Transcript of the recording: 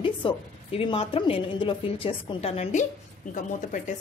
So ఇవి మాత్రం నేను ఇందులో ఫిల్ చేసుకుంటానండి. ఇంకా మూత పెట్టేసి.